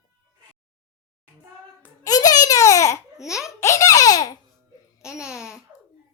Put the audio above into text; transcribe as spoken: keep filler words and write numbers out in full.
Ene ene. Ne? Ene. Ene.